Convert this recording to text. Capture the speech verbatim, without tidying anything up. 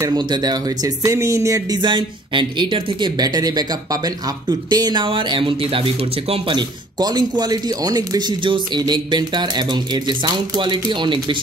এর মধ্যে দেওয়া হয়েছে সেমি ইনিয়ার design and এইটার থেকে ব্যাটারি ব্যাকআপ পাবেন up to ten hour, এমনটি দাবি করছে company. Calling quality অনেক বেশি জোস এই নেকব্যান্ডটার এবং এর যে সাউন্ড কোয়ালিটি অনেক বেশি।